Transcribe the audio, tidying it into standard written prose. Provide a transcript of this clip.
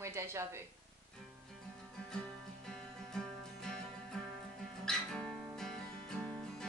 We're Deja Vu.